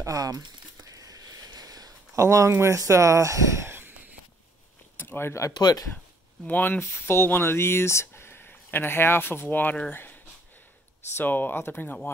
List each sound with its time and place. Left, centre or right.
0.0 s a sound: right
2.1 s speech: right
4.9 s a sound: left
5.5 s speech: left
6.4 s speech: left
11.1 s speech: left